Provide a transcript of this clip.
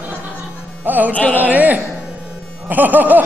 Uh-oh, what's going on here?